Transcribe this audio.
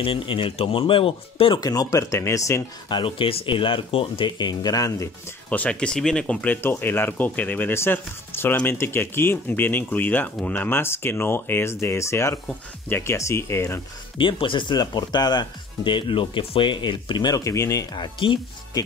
En el tomo nuevo, pero que no pertenecen a lo que es el arco de En Grande. O sea que sí viene completo el arco que debe de ser, solamente que aquí viene incluida una más que no es de ese arco, ya que así eran. Bien, pues esta es la portada de lo que fue el primero que viene aquí, que